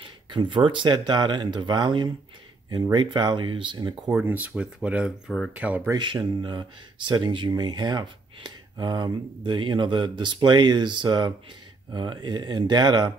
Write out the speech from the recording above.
converts that data into volume and rate values in accordance with whatever calibration settings you may have. The display is and data.